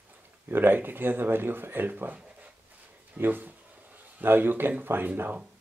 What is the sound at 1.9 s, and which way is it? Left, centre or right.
Speech, right.